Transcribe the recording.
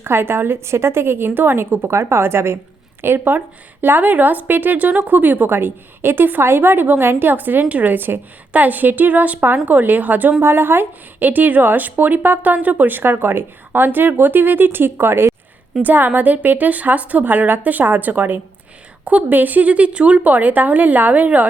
খায় তাহলে সেটা থেকে কিন্তু অনেক উপকার পাওয়া যাবে। এরপর লাউয়ের রস পেটের জন্য খুবই উপকারী। এতে ফাইবার এবং অ্যান্টিঅক্সিডেন্ট রয়েছে, তাই সেটির রস পান করলে হজম ভালো হয়। এটির রস পরিপাকতন্ত্র পরিষ্কার করে, অন্ত্রের গতিবিধি ঠিক করে, যা আমাদের পেটের স্বাস্থ্য ভালো রাখতে সাহায্য করে। খুব বেশি যদি চুল পড়ে তাহলে লাউয়ের রস।